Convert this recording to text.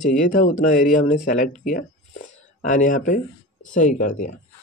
चाहिए था उतना एरिया हमने सेलेक्ट किया एंड यहाँ पे सही कर दिया।